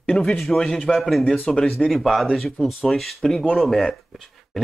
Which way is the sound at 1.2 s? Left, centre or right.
Centre.